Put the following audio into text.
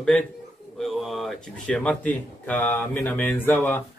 Obed chibishe marti ka mina menzawa.